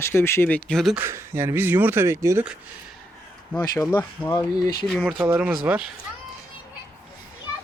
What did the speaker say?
Başka bir şey bekliyorduk. Yani biz yumurta bekliyorduk. Maşallah mavi yeşil yumurtalarımız var.